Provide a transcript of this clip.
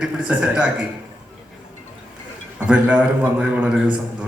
കെട്ടിപ്പിടിച്ച് സെറ്റാക്കി. അപ്പൊ എല്ലാവരും വന്നതിൽ വളരെ സന്തോഷം.